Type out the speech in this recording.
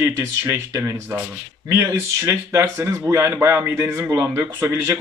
Geht es schlecht demeniz lazım. Mir ist schlecht derseniz bu yani bayağı midenizin bulandığı, kusabilecek.